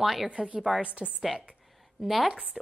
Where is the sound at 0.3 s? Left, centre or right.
Right.